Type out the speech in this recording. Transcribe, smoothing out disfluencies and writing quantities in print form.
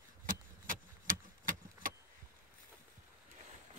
(no speech)